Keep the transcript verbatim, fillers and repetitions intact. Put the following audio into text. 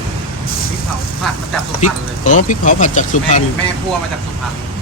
พริกเผาผัดมาจากพริก สุพรรณเลย อ๋อพริกเผาผัดจากสุพรรณ แม่แม่ครัวมาจากสุพรรณ